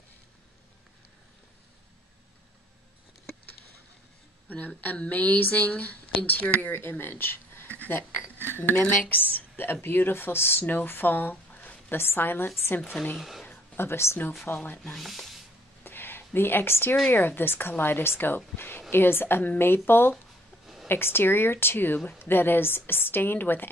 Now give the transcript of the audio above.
An amazing interior image that mimics a beautiful snowfall, the silent symphony of a snowfall at night. The exterior of this kaleidoscope is a maple exterior tube that is stained with